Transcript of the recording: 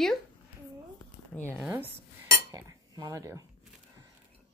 You? Yes. Here, Mama do.